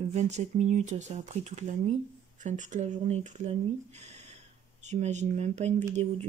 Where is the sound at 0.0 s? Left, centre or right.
Right.